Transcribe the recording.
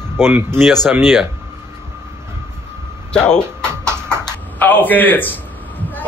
Un Mia san mia. Ciao. Auf geht's!